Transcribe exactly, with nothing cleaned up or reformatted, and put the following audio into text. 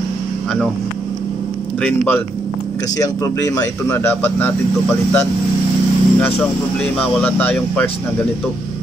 ano, drain valve. Kasi ang problema, ito na dapat natin to palitan. Kaso ang problema, wala tayong parts na ganito.